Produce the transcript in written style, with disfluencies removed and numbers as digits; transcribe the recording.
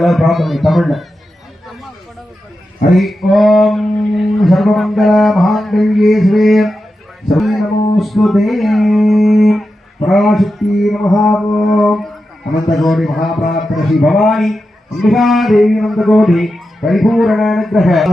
பிரார்த்தனை தமிழ்ல. ஹரி ஓம். சர்வமங்கள மகாங்கல்யே சிவே சர்வே நமோஸ்துதே. பராசக்தி நமஹ. ஓம் அனந்தகோடி மகாபிரார்த்தன ஸ்ரீ பவானி அம்பிகா தேவி அனந்தகோடி பரிபூரண அனுகிரக.